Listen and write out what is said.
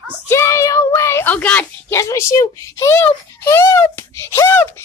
Stay away! Oh God, he has my shoe! Help! Help! Help!